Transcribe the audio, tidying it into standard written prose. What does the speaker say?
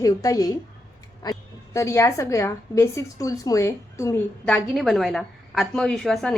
ठेवता येईल. तर या सगळ्या बेसिक्स टूल्समुळे तुम्ही दागिने बनवायला आत्मविश्वासाने.